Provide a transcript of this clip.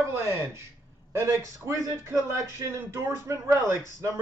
Avalanche, an exquisite collection endorsement relics, number